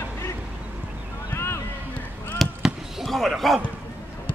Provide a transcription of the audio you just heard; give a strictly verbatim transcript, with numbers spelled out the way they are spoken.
Nu kommer der, kom!